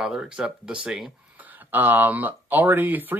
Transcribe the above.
Except the sea. Already 3